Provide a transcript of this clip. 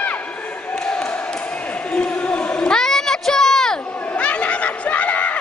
Allez Mathieu! Allez Mathieu!